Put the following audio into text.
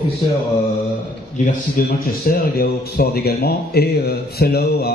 Professeur à l'Université de Manchester, il est à Oxford également, et fellow.